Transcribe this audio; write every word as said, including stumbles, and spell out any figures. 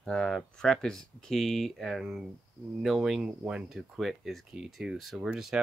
Uh, prep is key, and knowing when to quit is key too. So we're just having